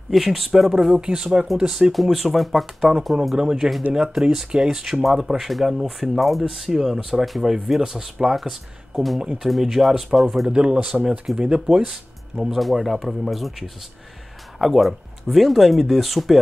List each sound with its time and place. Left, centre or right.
0.1 s speech: centre
1.7 s speech: centre
3.3 s speech: centre
10.5 s speech: right
11.9 s speech: centre